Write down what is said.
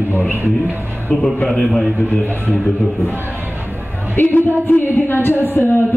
Noștri, după care mai vedem și de făcut. Invitații din această